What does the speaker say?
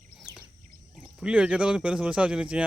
புள்ளி வைக்கிறத கொஞ்சம் பெருசு பெருசாக வச்சுருந்துச்சிங்க.